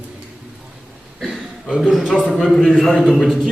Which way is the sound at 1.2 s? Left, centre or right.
Centre.